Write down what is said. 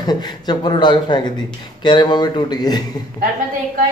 चप्पल उठा के फेंक दी, कह रहे मम्मी टूट गई। अरे मैं तो एक का।